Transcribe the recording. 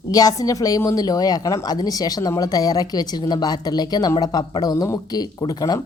ഗ്യാസിന്റെ ഫ്ലെയിം ഒന്ന് ലോ ആക്കണം. അതിനുശേഷം നമ്മൾ തയ്യാറാക്കി വെച്ചിരിക്കുന്ന ബാറ്ററിലേക്ക് നമ്മുടെ പപ്പടം ഒന്ന് മുക്കി കൊടുക്കണം.